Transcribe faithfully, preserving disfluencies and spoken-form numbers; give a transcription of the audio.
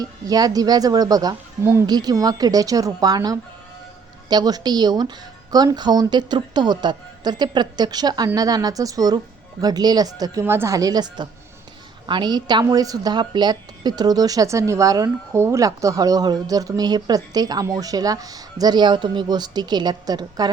या दिव्याजवळ बघा, मुंगी किंवा किड्याच्या रूपानं त्या गोष्टी येऊन कण खाऊन ते तृप्त होतात. तर ते प्रत्यक्ष अन्नदानाचं स्वरूप घडलेलं असतं किंवा झालेलं असतं आणि त्यामुळे सुद्धा आपल्यात पितृदोषाचं निवारण होऊ लागतं हळूहळू, जर तुम्ही हे प्रत्येक अमावस्येला जर या तुम्ही गोष्टी केल्यात तर. कारण.